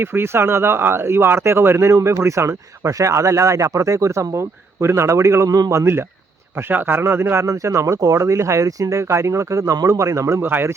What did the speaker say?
ഫ്രീസാണ്. അത് ഈ വാർത്തയൊക്കെ വരുന്നതിന് മുമ്പേ ഫ്രീസാണ്. പക്ഷേ അതല്ലാതെ അതിന്റെ അപ്പുറത്തേക്കൊരു സംഭവം, ഒരു നടപടികളൊന്നും വന്നില്ല. പക്ഷേ അതിന് കാരണം എന്ന് വെച്ചാൽ നമ്മൾ കോടതിയിൽ ഹൈറിച്ചിന്റെ കാര്യങ്ങളൊക്കെ നമ്മളും പറയും. നമ്മൾ ഹൈറിച്ച്.